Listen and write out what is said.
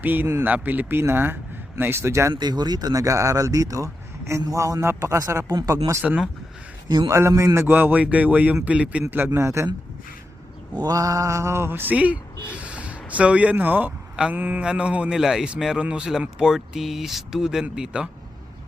Pilipina na estudyante ho rito, nag-aaral dito. And wow, napakasarap pong pagmasdan, no? Yung alam mo yung nagwawaygay yung Philippine flag natin. Wow, see? So yan ho, ang ano ho nila is meron ho silang 40 student dito.